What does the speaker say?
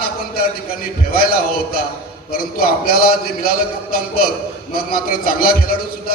आपण त्या ठिकाणी ठेवायला हवा होता. परंतु आपल्याला जे मिळालं कप्तानपद, मग मात्र चांगला खेळाडू सुद्धा.